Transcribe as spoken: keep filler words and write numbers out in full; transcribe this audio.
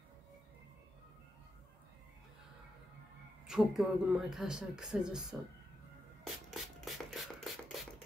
Çok yorgunum arkadaşlar kısacası.